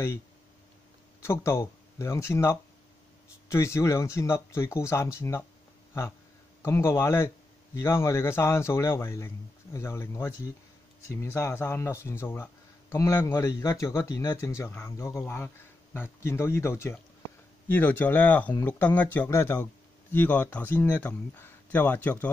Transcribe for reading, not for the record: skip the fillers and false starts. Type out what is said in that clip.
速度2000粒，最少2000粒，最高3000粒啊！咁嘅話咧，而家我哋嘅三數咧為零，由零開始，前面33粒算數啦。咁咧，我哋而家着咗電咧，正常行咗嘅話，嗱，見到呢度着，呢度着咧，紅綠燈一着咧就呢個頭先咧就唔即係話着咗。